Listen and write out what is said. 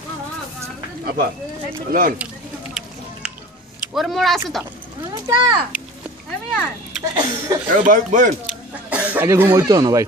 আপা লন। ওর মোড় আছে তো। এ ভাই বোন। আগে ঘুম হইতো না ভাই।